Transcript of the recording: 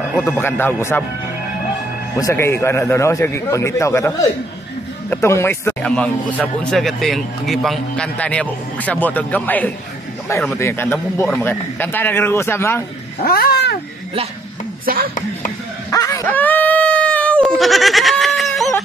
Ako to pakanta usab. Unsa kay ano do no siya paglitaw ka to. Katong maestro amang usab unsa kato yung gipang kanta niya sabot og gamay. Gamay ra mo to yung kanta mubo ra mo kay. Kanta na kay usab mang. Ah! Lah. Sa? Ah!